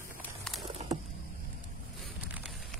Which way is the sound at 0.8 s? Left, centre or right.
Right.